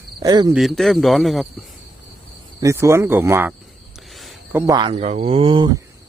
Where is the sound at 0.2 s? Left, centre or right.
Centre.